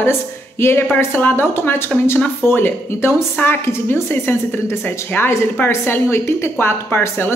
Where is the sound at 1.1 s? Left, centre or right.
Left.